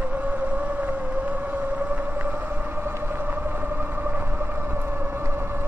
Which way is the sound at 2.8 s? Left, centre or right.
Right.